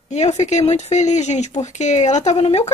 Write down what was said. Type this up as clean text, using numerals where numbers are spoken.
E eu fiquei muito feliz, gente, porque ela tava no meu